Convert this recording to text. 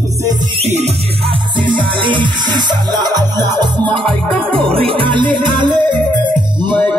से सीटी बजे हाथ से ताली, साला अल्लाह उस्मा आई कपोरी आले आले। मैं।